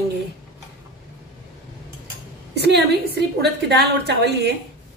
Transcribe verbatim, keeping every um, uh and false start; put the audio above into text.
इसमें अभी सिर्फ उड़द की दाल और चावल ही है।